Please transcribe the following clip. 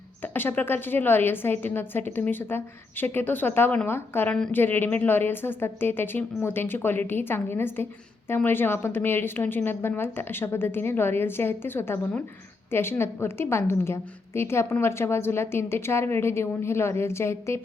तर अशा प्रकारचे जे लॉरियल्स आहेत ते नथसाठी तुम्ही स्वतः शक्यतो स्वतः बनवा, कारण जे रेडीमेड लॉरियल्स असतात ते त्याची मोत्यांची क्वालिटीही चांगली नसते. त्यामुळे जेव्हा पण तुम्ही एडी स्टोनची नथ बनवाल तर अशा पद्धतीने लॉरियल्स जे आहेत ते स्वतः बनवून ते असे नथवरती बांधून घ्या. तर इथे आपण वरच्या बाजूला 3 ते 4 वेढे देऊन हे लॉरियल्स जे आहेत ते.